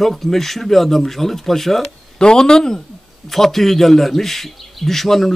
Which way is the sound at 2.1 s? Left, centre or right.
Centre.